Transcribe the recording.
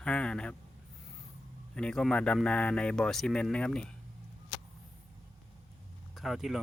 5 นะครับ อันนี้ก็มาดำนาในบ่อซีเมนต์นะครับนี่ ข้าวที่ลง